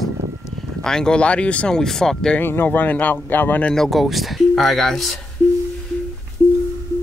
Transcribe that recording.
I ain't gonna lie to you, son. We fucked. There ain't no running out, running no ghost. All right, guys.